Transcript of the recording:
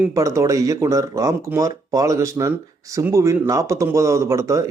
படத்தோட இயக்குனர் ராம்குமார் பாலகிருஷ்ணன் சிம்புவின் 49வது படத்தை